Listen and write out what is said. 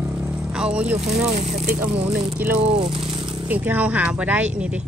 เอาออกมาอยู่ข้างนอก สติ๊กเอาหมู 1 กิโล สิ่งที่เฮาหาบ่ได้นี่ดิ